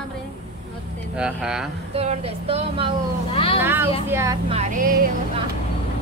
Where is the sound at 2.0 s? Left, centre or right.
Right.